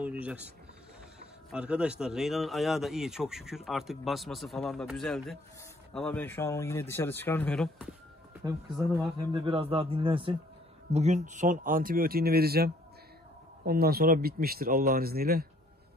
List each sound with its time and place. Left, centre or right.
0.2 s speech: centre
1.5 s speech: centre
8.9 s speech: centre; by 15.4 s right